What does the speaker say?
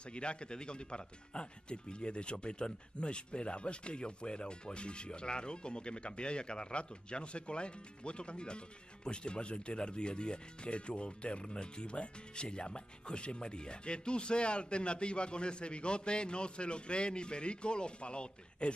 Seguirás que te diga un disparate. Ah, te pillé de sopetón. No esperabas que yo fuera oposición. Claro, como que me cambiáis a cada rato. Ya no sé cuál es vuestro candidato. Pues te vas a enterar día a día que tu alternativa se llama José María. Que tú seas alternativa con ese bigote, no se lo cree ni Perico los palotes. Es.